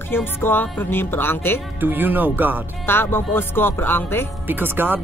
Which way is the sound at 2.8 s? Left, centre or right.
Left.